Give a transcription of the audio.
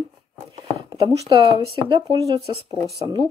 Потому что всегда пользуются спросом. Ну,